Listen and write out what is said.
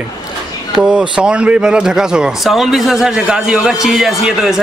तो साउंड भी मतलब झकास होगा। साउंड भी सर झकास ही होगा, चीज़ ऐसी है तो।